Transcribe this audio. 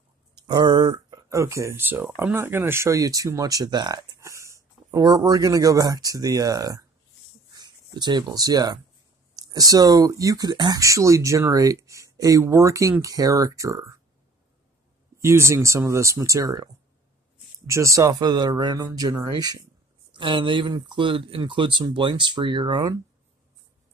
Or, okay, so I'm not going to show you too much of that. We're going to go back to the tables, yeah. So you could actually generate a working character using some of this material, just off of the random generation. And they even include some blanks for your own.